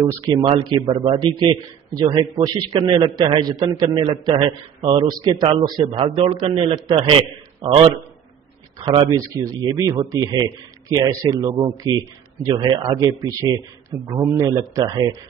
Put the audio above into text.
उसके माल की बर्बादी के जो है कोशिश करने लगता है, जतन करने लगता है और उसके ताल्लुक से भाग दौड़ करने लगता है। और खराबी इसकी ये भी होती है कि ऐसे लोगों की जो है आगे पीछे घूमने लगता है।